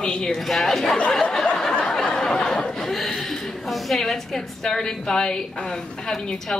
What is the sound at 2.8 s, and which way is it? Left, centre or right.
Chuckle, centre.